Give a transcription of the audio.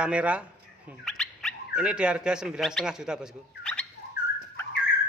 Kamera. Ini di harga 9,5 juta bosku.